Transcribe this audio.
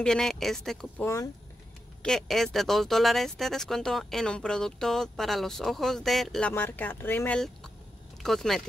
Viene este cupón que es de $2 de descuento en un producto para los ojos de la marca Rimmel Cosmetics.